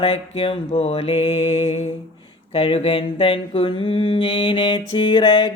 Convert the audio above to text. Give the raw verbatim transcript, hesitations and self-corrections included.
മറയ്ക്കും പോലെ കഴുകൻ തൻ കുഞ്ഞിനെ ചിറ.